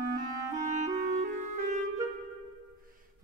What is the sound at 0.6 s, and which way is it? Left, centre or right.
Clarinet, right.